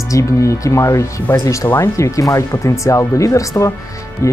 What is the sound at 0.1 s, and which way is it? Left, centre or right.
Speech, left.